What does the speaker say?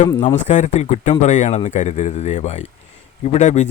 നമസ്കാരത്തിൽ കുറ്റം പറയുകയാണെന്ന് കരുതരുത് ദയവായി. ഇവിടെ.